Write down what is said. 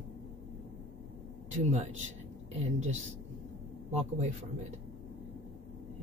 Too much, and just walk away from it.